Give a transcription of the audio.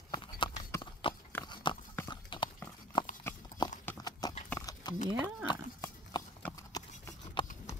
Yeah.